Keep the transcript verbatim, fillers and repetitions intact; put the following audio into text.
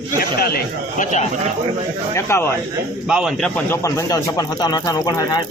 એકતાલીસ, પચાસ, એકાવન, બાવન, ત્રેપન, ચોપન, પંચાવન, છપ્પન, સત્તાવન, અઠાવન, ઓગણસાઠ.